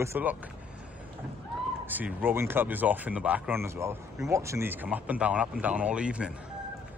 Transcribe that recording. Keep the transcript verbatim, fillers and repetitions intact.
Worth a look. See, rowing club is off in the background as well. I've been watching these come up and down, up and down all evening.